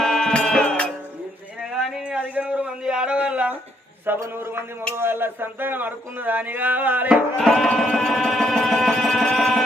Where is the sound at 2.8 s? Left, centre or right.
Centre.